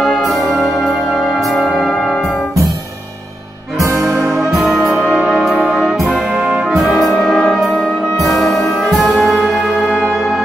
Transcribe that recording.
(no speech)